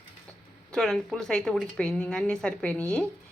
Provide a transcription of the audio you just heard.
చూడండి, పులుసు అయితే ఉడికిపోయింది, ఇంక అన్నీ సరిపోయినాయి.